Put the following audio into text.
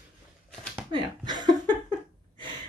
Naja.